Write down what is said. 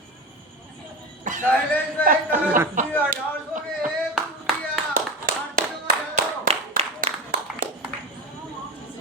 શૈલેષભાઈ તરફથી 1801 રૂપિયા. આરતીનો મસાલો.